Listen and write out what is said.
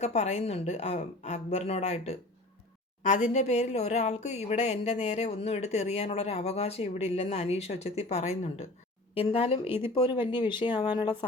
ഒക്കെ പറയുന്നുണ്ട് അക്ബറിനോടായിട്ട്. അതിന്റെ പേരിൽ ഒരാൾക്ക് ഇവിടെ എന്റെ നേരെ ഒന്നും എടുത്തെറിയാനുള്ളൊരു അവകാശം ഇവിടെ ഇല്ലെന്ന് അനീഷ് ഒച്ചത്തിൽ പറയുന്നുണ്ട്. എന്തായാലും ഇതിപ്പോൾ ഒരു വലിയ വിഷയമാവാനുള്ള.